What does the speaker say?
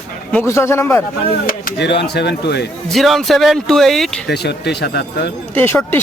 মুখস্থ আছে number? 01728। 01728। 6377। 63।